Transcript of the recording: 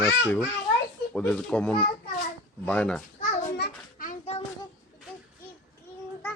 আসতে হইব, ওদের কমন বায়না।